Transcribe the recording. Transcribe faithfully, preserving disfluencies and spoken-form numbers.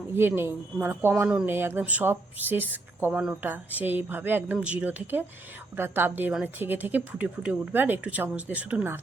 ইয়ে নেই, মানে কমানো নেই, একদম সব শেষ কমানোটা সেইভাবে একদম জিরো থেকে ওটা তাপ দিয়ে মানে থেকে থেকে ফুটে ফুটে উঠবে, আর একটু চামচ দিয়ে শুধু নাড়।